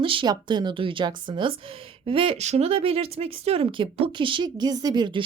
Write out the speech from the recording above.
Yaptığını duyacaksınız. Ve şunu da belirtmek istiyorum ki bu kişi gizli bir